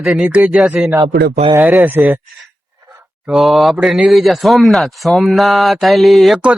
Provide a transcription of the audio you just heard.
નીકળી જશે ને આપણે ભાઈ હારે છે, તો આપણે નીકળી ગયા સોમનાથ. સોમનાથ આયલી.